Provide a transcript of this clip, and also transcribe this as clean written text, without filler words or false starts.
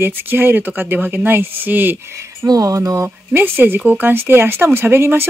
で付き合えるとかってわけないし、もうメッセージ交換して明日も喋りましょ。